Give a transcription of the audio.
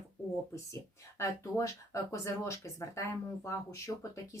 В описі. Тож, козерожки, звертаємо увагу, що по такі.